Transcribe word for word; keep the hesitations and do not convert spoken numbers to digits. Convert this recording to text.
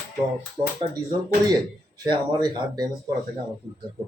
ক্লটটা dissolved করিয়ে সে আমার এই হার্ট ড্যামেজ করা থেকে আমাকে উদ্ধার করবে।